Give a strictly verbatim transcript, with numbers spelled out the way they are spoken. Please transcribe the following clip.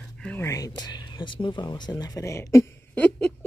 All right, let's move on. It's enough of that.